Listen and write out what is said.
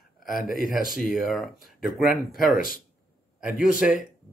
And it has the Grand Palace. And you say